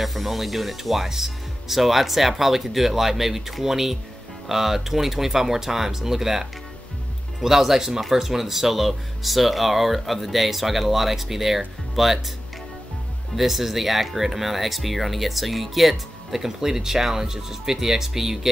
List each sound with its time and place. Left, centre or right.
0.0 s speech: centre
7.4 s speech: centre
13.4 s speech: centre